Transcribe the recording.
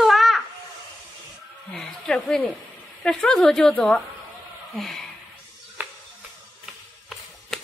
走啊！哎，这闺女，这说走就走，哎。